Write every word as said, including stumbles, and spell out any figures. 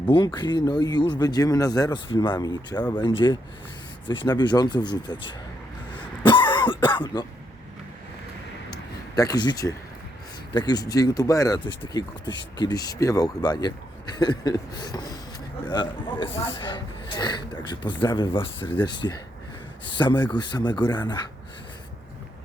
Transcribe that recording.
Bunkry, no i już będziemy na zero z filmami. Trzeba będzie coś na bieżąco wrzucać. No. Takie życie. Takie życie youtubera, coś takiego ktoś kiedyś śpiewał chyba, nie? Ja, Jezus. Także pozdrawiam was serdecznie z samego, samego rana.